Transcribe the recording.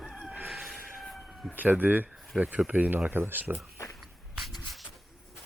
Kedi ve köpeğin arkadaşlığı.